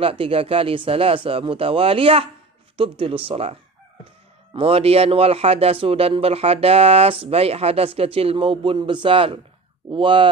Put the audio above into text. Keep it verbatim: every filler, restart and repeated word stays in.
Tiga kali salasa mutawaliyah tubtilus shalah. Kemudian wal hadasu, dan berhadas, baik hadas kecil maupun besar. Wa.